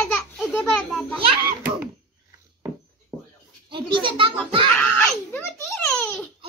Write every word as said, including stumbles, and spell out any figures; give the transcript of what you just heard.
El piso está ¡Ay! ¡No me tires!